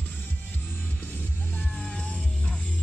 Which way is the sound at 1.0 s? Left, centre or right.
Left.